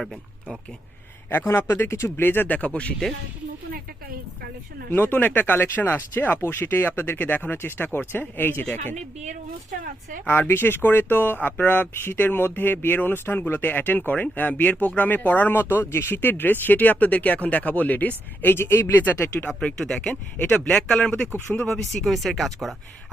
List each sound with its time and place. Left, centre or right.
1.5 s speech: left
2.2 s speech: left
2.6 s speech: left
4.9 s speech: left
10.2 s speech: left
18.4 s speech: left
19.0 s speech: left
20.1 s speech: centre
21.3 s speech: left
21.6 s speech: centre